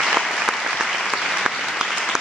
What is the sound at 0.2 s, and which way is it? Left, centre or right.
Applause, centre.